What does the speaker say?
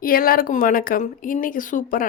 எல்லாருக்கும் வணக்கம். இன்றைக்கி சூப்பரான